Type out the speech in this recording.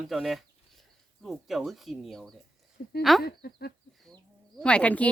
เจ้าแน่ ลูกเจ้าคือขี้เหนียวแท้ เอ้า ห่วย คันขี้